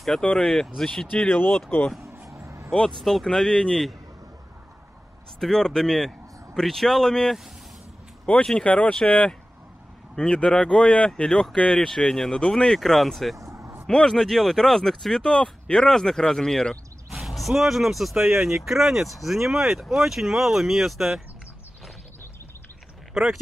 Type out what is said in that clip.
Которые защитили лодку от столкновений с твердыми причалами. Очень хорошее, недорогое и легкое решение. Надувные кранцы. Можно делать разных цветов и разных размеров. В сложенном состоянии кранец занимает очень мало места.